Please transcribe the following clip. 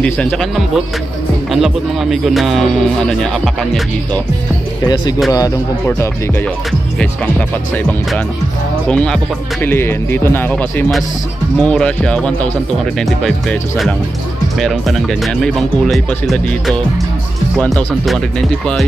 Design. Tsaka ang lambot. Ang lambot mga amigo ng ano niya, apakan niya dito. Kaya siguradong komportable kayo. Guys, pang tapat sa ibang brand. Kung ako papipiliin, dito na ako kasi mas mura siya, 1,295 pesos na lang. Meron ka ng ganyan. May ibang kulay pa sila dito. 1,295.